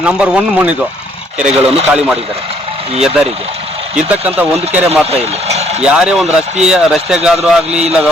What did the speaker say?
Number 1 ಮಣ್ಣಿದು. ಕೆರೆಗಳನ್ನು ಖಾಲಿ ಮಾಡಿದ್ದಾರೆ. ಈ ಹೆದ್ದಾರಿಗೆ ಇರ್ತಕ್ಕಂಥ ಒಂದು ಕೆರೆ ಮಾತ್ರ ಇಲ್ಲಿ. ಯಾರೇ ಒಂದು ರಸ್ತೆಗಾದ್ರೂ ಆಗಲಿ ಇಲ್ಲ.